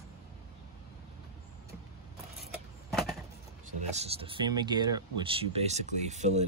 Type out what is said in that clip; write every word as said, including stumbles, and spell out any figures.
So that's just a fumigator, which you basically fill it.